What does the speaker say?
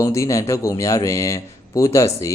ကုန်သီးနှံထုတ်ကုန်များတွင် ပိုးသတ်ဆေး။